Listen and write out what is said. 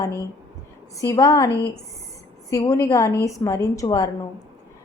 శివ అని శివుని గాని స్మరించువారును.